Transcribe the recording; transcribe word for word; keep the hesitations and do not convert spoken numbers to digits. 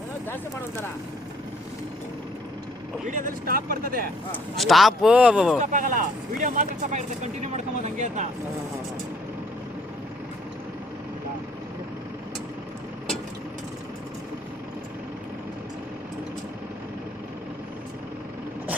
ಜಾಸ್ತಿ ಮಾಡೋಂತಾರ. ವಿಡಿಯೋದಲ್ಲಿ ಸ್ಟಾಪ್ ಬರ್ತದೆ. ಸ್ಟಾಪು. ಸ್ಟಾಪ್ ಆಗಲ್ಲ, ವಿಡಿಯೋ ಮಾತ್ರ ಸ್ಟಾಪ್ ಆಗಿರುತ್ತೆ. ಕಂಟಿನ್ಯೂ ಮಾಡ್ಕೊಂಬೋದು ಹಂಗೆ ಅದನ್ನ.